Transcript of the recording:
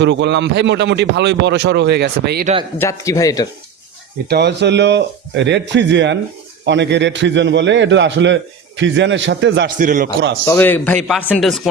শুরু করলাম ভাই, মোটামুটি ভালোই বড় সড়ো হয়ে গেছে ভাই। এটা জাত কি ভাই এটার? এটা হচ্ছে হলো রেড ফিজিয়ান, অনেকে রেড ফিজিয়ান বলে, এটা আসলে ফিজিয়ানের সাথে জার্সির হলো ক্রস। তবে ভাই পার্সেন্টেজ।